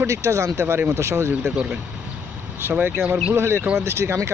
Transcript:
সঠিকটা জানতে পারি মতো সহযোগিতা করবেন। সবাইকে আমার ভুল হলে ক্ষমা দৃষ্টি। আমি।